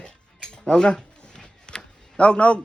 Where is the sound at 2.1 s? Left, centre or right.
Left.